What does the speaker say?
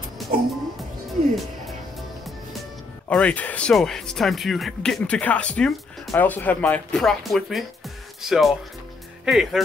Oh, yeah. All right, so it's time to get into costume. I also have my prop with me. So, hey,